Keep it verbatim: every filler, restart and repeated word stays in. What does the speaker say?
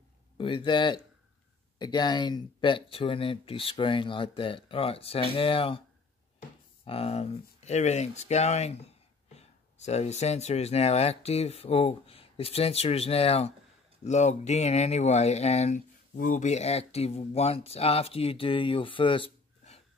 With that, again, back to an empty screen like that. Right, so now um, everything's going. So your sensor is now active, or the sensor is now logged in anyway, and will be active once after you do your first.